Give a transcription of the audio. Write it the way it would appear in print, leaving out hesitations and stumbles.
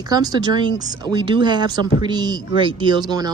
It comes to drinks, we do have some pretty great deals going on.